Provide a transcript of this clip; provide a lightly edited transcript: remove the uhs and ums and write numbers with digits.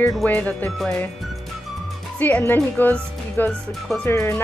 Weird way that they play. See, and then he goes closer, and